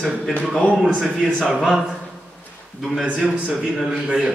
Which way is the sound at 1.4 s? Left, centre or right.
Centre.